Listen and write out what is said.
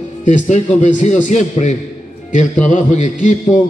Estoy convencido siempre que el trabajo en equipo.